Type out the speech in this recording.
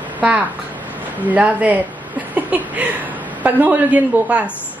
Pak. Love it. Pag nahulog yan bukas.